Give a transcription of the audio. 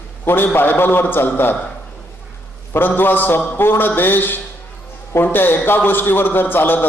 कोणी बायबलवर चालतात, परंतु हा संपूर्ण देश कोणत्या एका गोष्टीवर जर चालत.